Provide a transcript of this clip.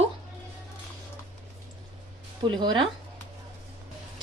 పులిహోర.